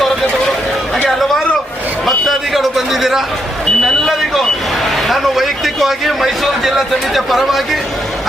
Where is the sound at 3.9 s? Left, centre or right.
Centre.